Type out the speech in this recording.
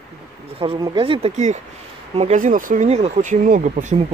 Захожу в магазин. Таких магазинов сувенирных очень много по всему.